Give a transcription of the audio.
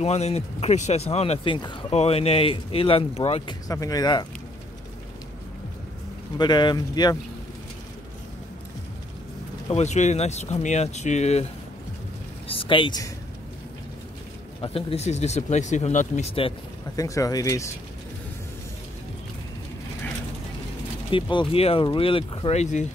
One in Christianshavn, I think, or in a Eland Brook, something like that. But yeah, it was really nice to come here to skate. I think this is this place, if I'm not mistaken. I think so, it is. People here are really crazy.